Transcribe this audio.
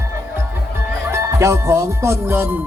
เจ้าของต้นเงิน